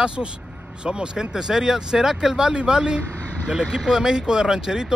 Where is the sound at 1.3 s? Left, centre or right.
Centre.